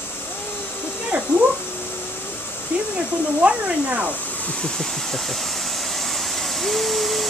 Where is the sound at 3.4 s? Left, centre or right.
Right.